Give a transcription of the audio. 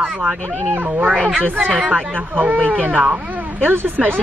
Vlogging anymore and just took like the whole weekend off. It was just much